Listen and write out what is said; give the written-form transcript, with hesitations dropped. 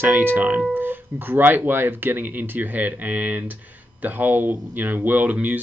Semitone. Great way of getting it into your head, and the whole, you know, world of music.